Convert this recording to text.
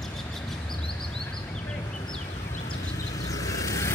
(no speech)